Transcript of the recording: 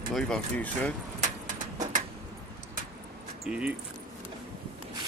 Nojważniyjsze. I